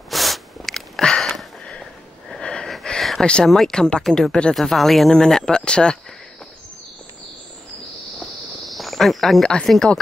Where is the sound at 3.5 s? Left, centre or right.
Centre.